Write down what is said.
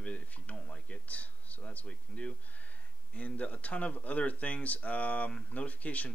It if you don't like it. So that's what you can do. And a ton of other things. Notification.